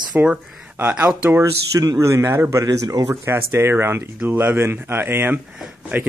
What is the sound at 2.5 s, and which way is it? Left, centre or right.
Speech, right.